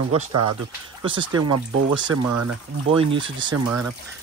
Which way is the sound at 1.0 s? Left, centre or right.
Centre.